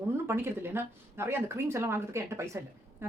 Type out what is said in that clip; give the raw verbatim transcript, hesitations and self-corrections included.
ஒன்றும் பண்ணிக்கிறது இல்லை. ஏன்னா நிறைய அந்த க்ரீம்ஸ் எல்லாம் வாங்குறதுக்கு என்கிட்ட பைசா இல்லை. நான்.